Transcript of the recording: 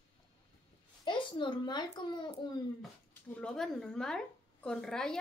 Es normal como un pullover normal, con rayas.